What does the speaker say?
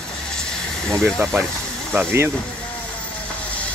O bombeiro tá vindo.